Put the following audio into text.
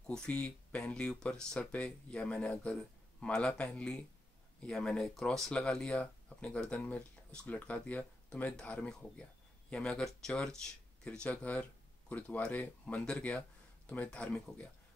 कुफी पहन ली ऊपर सर पे, या मैंने अगर माला पहन ली, या मैंने क्रॉस लगा लिया अपने गर्दन में, उसको लटका दिया, तो मैं धार्मिक हो गया। या मैं अगर चर्च, गिरजाघर, गुरुद्वारे, मंदिर गया तो मैं धार्मिक हो गया।